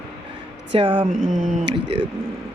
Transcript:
Ця.